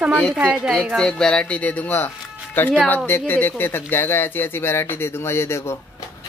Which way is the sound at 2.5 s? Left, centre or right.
Left.